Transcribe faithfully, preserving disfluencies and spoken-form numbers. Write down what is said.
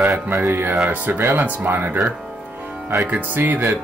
At my uh, surveillance monitor, I could see that.